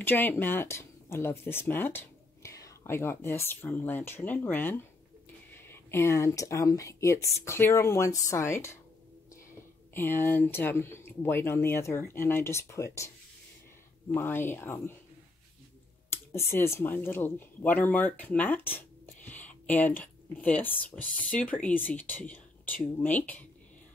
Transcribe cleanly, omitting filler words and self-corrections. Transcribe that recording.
Giant mat. I love this mat. I got this from Lantern and Wren, and it's clear on one side and white on the other. And I just put my, this is my little watermark mat, and this was super easy to make.